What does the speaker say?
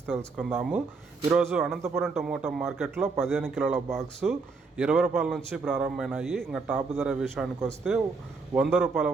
తెలుసుకుందాము. ఈరోజు అనంతపురం టమోటా మార్కెట్లో 15 కిలోల బాక్సు 20 రూపాయల నుంచి ప్రారంభమైనాయి. ఇంకా టాప్ ధర విషయానికి వస్తే 100 రూపాయల.